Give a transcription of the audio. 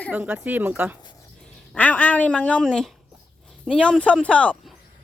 เบิ่งก็ซี่มันก็ อ้าวอ้าวนี่มังยมนี่ นิยมชมชอบ